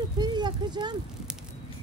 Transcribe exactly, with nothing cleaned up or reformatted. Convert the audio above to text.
Tüpü yakacağım.